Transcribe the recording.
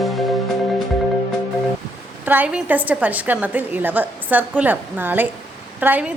Driving test പരിഷ്കരണത്തിൽ ഇളവ്. Circular നാളെ. Driving